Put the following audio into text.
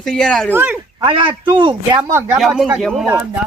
છે યાર આર્યો. અરે તું ગેમમાં ગેમમાં ગેમમાં, ગેમમાં.